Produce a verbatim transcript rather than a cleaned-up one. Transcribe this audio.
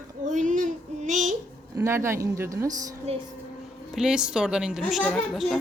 Oyunun ne? Nereden indirdiniz? Play Store. Play Store'dan indirmişler Zaten arkadaşlar.